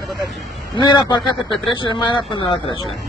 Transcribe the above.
Nu era parcată pe trecere, mai era până la trecere.